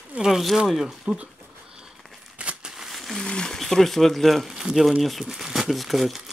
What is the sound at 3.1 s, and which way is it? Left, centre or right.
Speech, centre.